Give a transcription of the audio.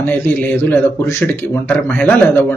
అనేది లేదు, లేదా పురుషుడికి ఒంటరి మహిళ లేదా